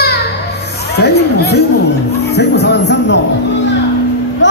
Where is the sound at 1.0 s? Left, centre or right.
Left.